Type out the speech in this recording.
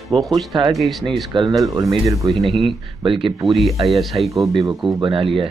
वो खुश था कि इसने इस कर्नल और मेजर को ही नहीं बल्कि पूरी ISI को बेवकूफ़ बना लिया।